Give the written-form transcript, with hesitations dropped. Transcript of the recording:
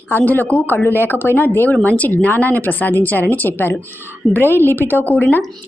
అంధులకు కళ్ళు లేకపోయినా దేవుడు మంచి జ్ఞానాన్ని ప్రసాదించారని చెప్పారు. బ్రెయిల్ లిపితో కూడిన